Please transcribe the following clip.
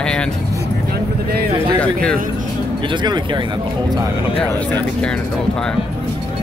Hand. You're done for the day. You're just gonna be carrying that the whole time. I hope Yeah, I'm just gonna be carrying it the whole time.